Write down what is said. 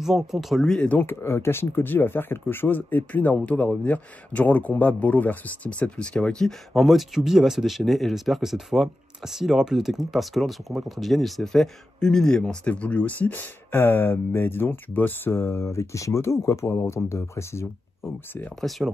Contre lui, et donc Kashin Koji va faire quelque chose, et puis Naruto va revenir durant le combat Boro versus Team 7 plus Kawaki en mode Kyuubi, elle va se déchaîner, et j'espère que cette fois, s'il aura plus de technique, parce que lors de son combat contre Jigen, il s'est fait humilier. Bon, c'était voulu aussi, mais dis donc, tu bosses avec Kishimoto ou quoi pour avoir autant de précision? Oh, c'est impressionnant.